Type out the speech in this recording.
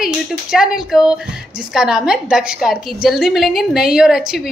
YouTube channel को, जिसका नाम है दक्ष कार्की। जल्दी मिलेंगे नई और अच्छी।